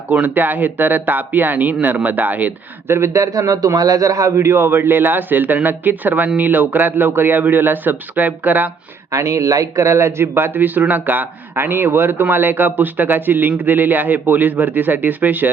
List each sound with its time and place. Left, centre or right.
0.1 s speech: right
2.9 s a man's voice: right
9.1 s speech: right